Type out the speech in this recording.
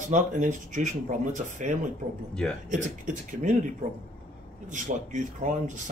It's not an institutional problem, it's a family problem. It's a community problem. It's just like youth crime's the